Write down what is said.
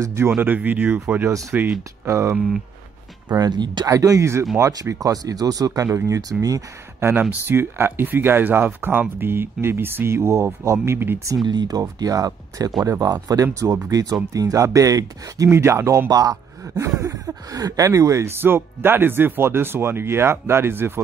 Do another video for JustFade. Apparently I don't use it much because it's also kind of new to me, and I'm still if you guys have Camp, the maybe CEO of, or maybe the team lead of their tech, whatever, for them to upgrade some things, I beg, give me their number. Anyway, so that is it for this one. Yeah, that is it for